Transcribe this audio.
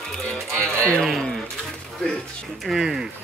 En Bitch.